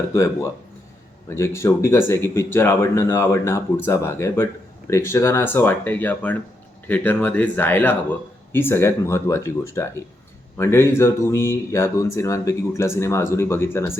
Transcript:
करतोय बुवा. म्हणजे शेवटी कसं आहे की पिक्चर आवडणं न आवडणं हा पुढचा भाग आहे, बट प्रेक्षकांना असं वाटतंय की आपण थिएटरमध्ये जायला हवं, ही सगळ्यात महत्त्वाची गोष्ट आहे. मंडळी, जर तुम्ही या दोन सिनेमांपैकी कुठला सिनेमा अजूनही बघितला नसेल.